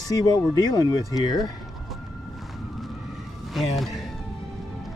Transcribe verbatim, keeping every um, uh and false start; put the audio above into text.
See what we're dealing with here. And